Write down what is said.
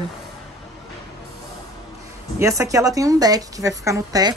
E essa aqui, ela tem um deck que vai ficar no teto.